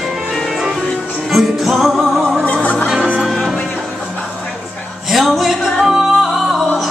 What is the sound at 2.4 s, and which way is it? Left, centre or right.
Music, left.